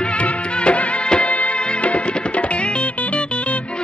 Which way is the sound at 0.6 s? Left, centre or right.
Left.